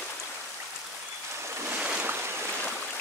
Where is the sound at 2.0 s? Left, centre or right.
Right.